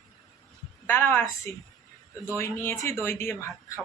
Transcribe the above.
দাঁড়াও আসছি। তো দই নিয়েছি, দই দিয়ে ভাত খাবো।